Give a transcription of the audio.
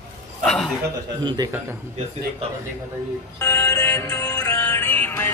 देखा था शायद। देखा था। देखा था ये।